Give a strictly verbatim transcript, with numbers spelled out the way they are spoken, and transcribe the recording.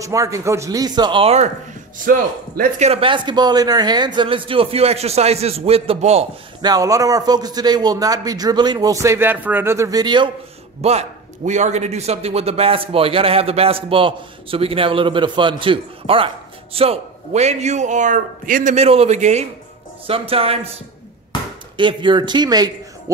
Mark and Coach Lisa are. So let's get a basketball in our hands and let's do a few exercises with the ball. Now, a lot of our focus today will not be dribbling. We'll save that for another video, but we are gonna do something with the basketball. You gotta have the basketball so we can have a little bit of fun too. All right, so when you are in the middle of a game, sometimes if your teammate